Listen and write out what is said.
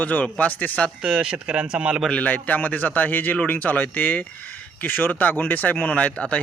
जवळ 5 ते 7 शेतकऱ्यांचा माल भरलेला आहे. त्यामध्येच आता हे जे लोडिंग चालू आहे ते किशोर तागुंडे साहेब म्हणून आहेत. आता.